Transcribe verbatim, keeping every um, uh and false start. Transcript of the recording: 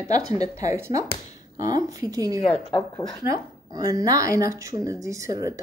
መጣት እንድታዩት ነው። አሁን ፊቴን እያጠብኩት ነው እና አይናችሁን እዚህ ስር።